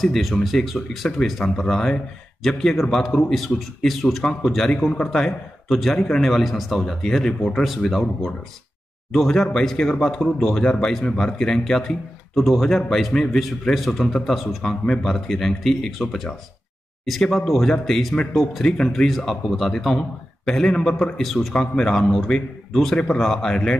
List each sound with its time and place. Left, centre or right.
0.0 s speech: centre
1.1 s a man's voice: centre
5.7 s speech: centre
9.3 s a man's voice: centre
21.2 s speech: centre
21.5 s a man's voice: centre